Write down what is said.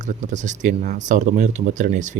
ರತ್ನ ಪ್ರಶಸ್ತಿಯನ್ನು 1992ನೇ ಇಸ್ವಿ.